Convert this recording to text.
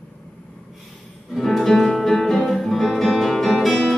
(no speech)